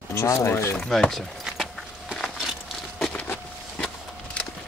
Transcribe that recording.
Najče. Najče.